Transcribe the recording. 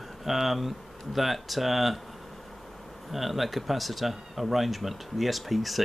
that capacitor arrangement, the SPC.